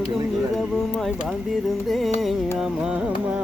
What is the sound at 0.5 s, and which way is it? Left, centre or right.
Speech, centre.